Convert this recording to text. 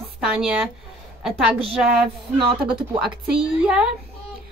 Stanie. Także no, tego typu akcje.